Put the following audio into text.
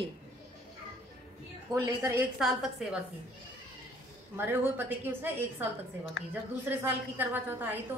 को लेकर 1 साल तक सेवा की। मरे हुए पति की उसने 1 साल तक सेवा की। जब दूसरे साल की करवा चौथ आई तो।